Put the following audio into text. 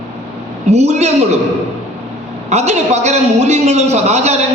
മൂല്യങ്ങളും അതിന് പകരം മൂല്യങ്ങളും സദാചാരങ്ങളും.